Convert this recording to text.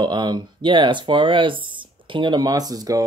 Yeah, as far as King of the Monsters go,